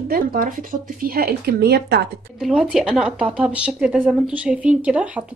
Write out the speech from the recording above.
تعرفي تحطي فيها الكمية بتاعتك. دلوقتي أنا قطعتها بالشكل ده زي ما أنتم شايفين كده، حطيت.